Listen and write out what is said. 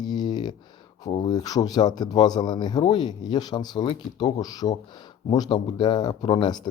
І якщо взяти два зелені герої, є шанс великий того, що можна буде пронести.